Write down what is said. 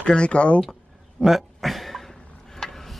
Kijken ook. Nee.